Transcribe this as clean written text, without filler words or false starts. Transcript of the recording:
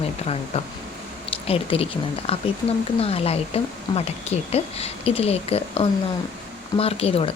ആണ് കേട്ടോ എടുത്തിരിക്കുന്നത്. അപ്പോൾ ഇത് നമുക്ക് നാലായിട്ട് മടക്കിയിട്ട് ഇതിലേക്ക് ഒന്ന് മാർക്ക് ചെയ്ത് കൊടുക്കാം.